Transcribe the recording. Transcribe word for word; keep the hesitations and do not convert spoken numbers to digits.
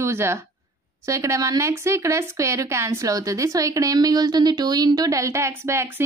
జా సో ఇక్కడ one X ఇక్కడ స్క్వేర్ క్యాన్సిల్ అవుతుంది. సో ఇక్కడ ఏం మిగులుతుంది? Two into delta x by x.